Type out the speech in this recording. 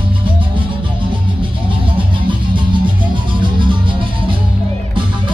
(no speech)